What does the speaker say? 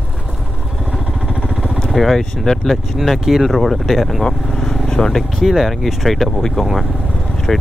Guys, இந்த இடத்துல சின்ன கீழ் ரோடு இறங்கும். ஸோ வந்துட்டு கீழே இறங்கி ஸ்ட்ரைட்டாக போய்க்கோங்க. ஸ்ட்ரைட்டாக.